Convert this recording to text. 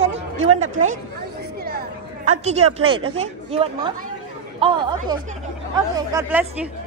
You want the plate? I'll give you a plate, okay? You want more? Oh, okay. Okay, God bless you.